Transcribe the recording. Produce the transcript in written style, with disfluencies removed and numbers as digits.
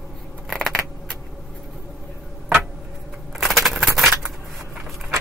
(no speech)